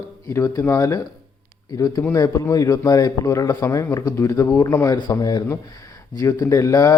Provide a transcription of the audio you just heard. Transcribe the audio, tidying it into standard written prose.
23 April മുതൽ 24 April വരെയുള്ള സമയം ഇവർക്ക് ദുരിതപൂർണ്ണമായൊരു സമയമായിരുന്നു. ജീവിതത്തിന്റെ എല്ലാ